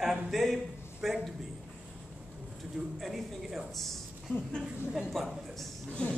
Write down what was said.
And they begged me to do anything else but this.